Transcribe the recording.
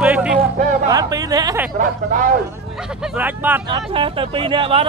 បាន2នាក់ ស្រាច់បាត់អត់ឆេះទៅ2នាក់បាត់។